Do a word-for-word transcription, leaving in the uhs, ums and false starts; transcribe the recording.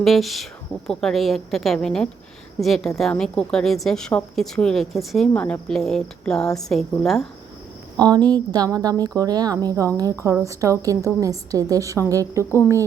বেশ উপকারী একটা ক্যাবিনেট, যেটাতে আমি কুকারিজের সব কিছুই রেখেছি, মানে প্লেট, গ্লাস এগুলা। অনেক দামাদামি করে আমি রঙের খরচটাও কিন্তু মিস্ত্রিদের সঙ্গে একটু কমিয়ে।